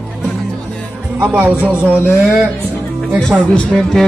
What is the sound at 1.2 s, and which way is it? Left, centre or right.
Speech, right.